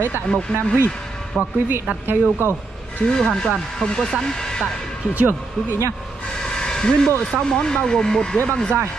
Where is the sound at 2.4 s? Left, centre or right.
Right.